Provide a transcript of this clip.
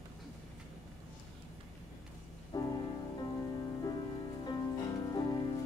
(no speech)